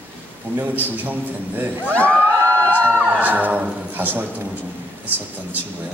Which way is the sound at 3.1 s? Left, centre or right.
Right.